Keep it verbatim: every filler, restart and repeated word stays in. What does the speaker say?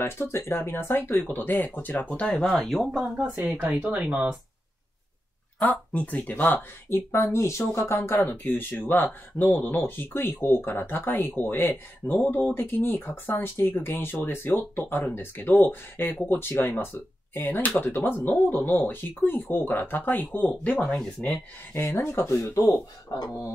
一つ選びなさいということで、こちら答えはよんばんが正解となります。あについては、一般に消化管からの吸収は濃度の低い方から高い方へ能動的に拡散していく現象ですよとあるんですけど、えー、ここ違います。えー、何かというと、まず濃度の低い方から高い方ではないんですね。えー、何かというと、あのー